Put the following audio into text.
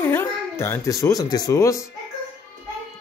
تعال انت سوس، انت سوس.